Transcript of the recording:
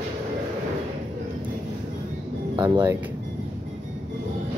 I'm like.